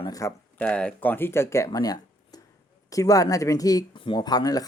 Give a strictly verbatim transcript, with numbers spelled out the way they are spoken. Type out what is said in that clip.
นะครับ แต่ก่อนที่จะแกะมาเนี่ย คิดว่าน่าจะเป็นที่หัวพังนั่นแหละ